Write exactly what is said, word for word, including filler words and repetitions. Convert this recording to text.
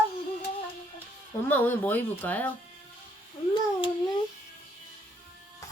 운동하는 거. 엄마 오늘 뭐 입을까요? 엄마 오늘.